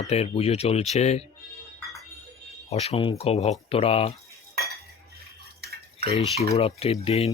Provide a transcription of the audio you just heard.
পুজো চলছে। অসংখ্য ভক্তরা এই শিবরাত্রির দিন।